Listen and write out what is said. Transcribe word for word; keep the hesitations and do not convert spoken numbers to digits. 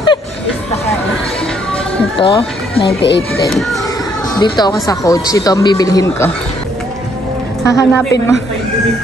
Ito, ninety-eight din. Dito ako sa Coach. Ito ang bibilhin ko. Hahanapin mo.